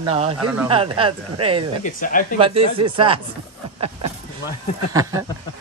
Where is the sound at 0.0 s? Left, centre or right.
Centre.